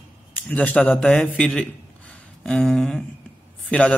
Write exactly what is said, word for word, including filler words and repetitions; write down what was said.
Just आ जाता है। फिर फिर आ जाता।